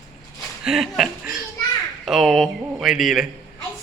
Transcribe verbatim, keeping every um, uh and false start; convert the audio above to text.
โอ้ไม่ดีเลย ไอ